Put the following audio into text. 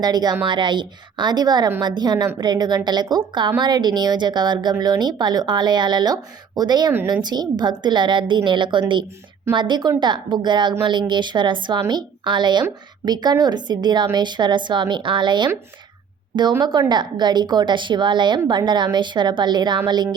సందడిగా మారాయి. ఆదివారం మధ్యాహ్నం 2 గంటలకు కామారెడ్డి నియోజకవర్గంలోని పలు ఆలయాలలో ఉదయం నుంచి భక్తుల రద్దీ నెలకొంది. మద్దికుంట బుగ్గరామలింగేశ్వర స్వామి ఆలయం, బిక్కనూర్ సిద్ధిరామేశ్వర స్వామి ఆలయం, దోమకొండ గడికోట శివాలయం, బండరామేశ్వరపల్లి.